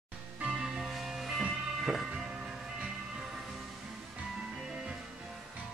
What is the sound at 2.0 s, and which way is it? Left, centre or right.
Music, centre.